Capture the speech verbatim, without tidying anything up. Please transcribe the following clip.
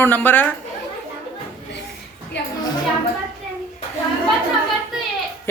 Number. ಎಂಬತ್ತೊಂಬತ್ತು.